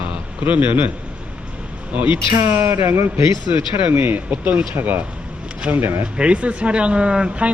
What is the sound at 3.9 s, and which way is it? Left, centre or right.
Speech, right.